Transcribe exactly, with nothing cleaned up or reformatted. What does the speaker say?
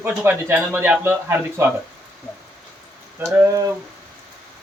पशुखाद्य चॅनलमध्ये आपलं हार्दिक स्वागत. तर.